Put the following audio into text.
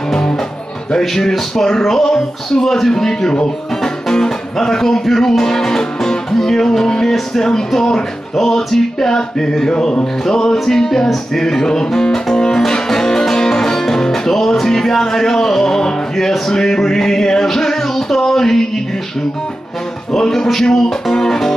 Дай через порог свадебный пирог. На таком пиру неуместен торг. Кто тебя берег, кто тебя стерег, кто тебя нарек? Если бы не жил, то и не грешил. Только почему?